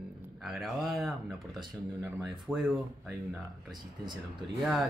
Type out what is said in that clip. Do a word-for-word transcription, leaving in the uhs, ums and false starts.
Agravada, una aportación de un arma de fuego, hay una resistencia a la autoridad.